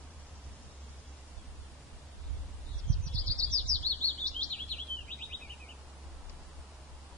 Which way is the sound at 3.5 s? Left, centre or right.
Centre.